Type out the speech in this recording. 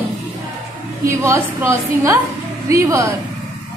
He was crossing a river.